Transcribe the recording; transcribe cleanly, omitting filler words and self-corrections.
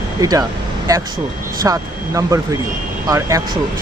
এটা 107 নম্বর ভিডিও, আর 100।